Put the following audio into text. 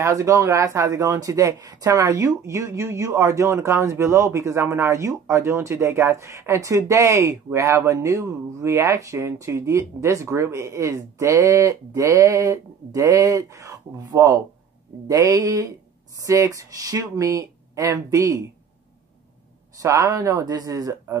How's it going, guys? How's it going today? Tell me how you are doing in the comments below, because I'm gonna know how you are doing today, guys. And today we have a new reaction to this group. It is Dead, Whoa, Day 6 Shoot Me MV. So I don't know if this is a